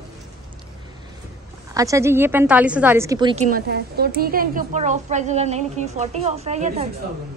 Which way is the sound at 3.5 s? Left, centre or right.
Right.